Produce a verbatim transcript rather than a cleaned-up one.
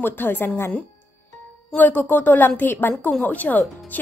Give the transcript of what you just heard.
Một thời gian ngắn. Người của cô Tô Lam Thị bắn cung hỗ trợ.